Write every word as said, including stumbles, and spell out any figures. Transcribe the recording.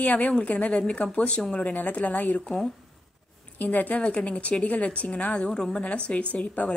ஃப்ரீயாகவே உங்களுக்கு இந்த மாதிரி வெர்மி கம்போஸ்ட் உங்களோட நிலத்துலலாம் இருக்கும். இந்த இடத்துல வைக்கிற நீங்கள் செடிகள் வச்சிங்கன்னா அதுவும் ரொம்ப நல்லா செ செழிப்பாக வளரும்.